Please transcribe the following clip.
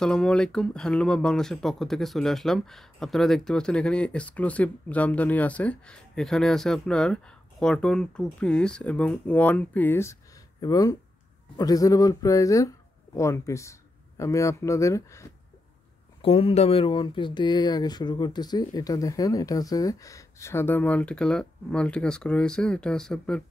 আসসালামু আলাইকুম, handloom of বাংলাদেশের পক্ষ থেকে চলে আসলাম। আপনারা দেখতে পাচ্ছেন এখানে এক্সক্লুসিভ জামদানি আছে। এখানে আছে আপনার cotton two piece এবং ওয়ান পিস এবং রিজনেবল প্রাইসের ওয়ান পিস। আমি আপনাদের কম দামের ওয়ান পিস দিয়ে আগে শুরু করতেছি। এটা দেখেন, এটা হচ্ছে সাদা multi colour, multi কাজ করা হয়েছে। এটা হচ্ছে আপনার।